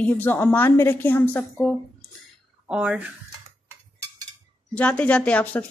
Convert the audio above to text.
हिफ्ज़ अमान में रखे हम सबको। और जाते जाते आप सब।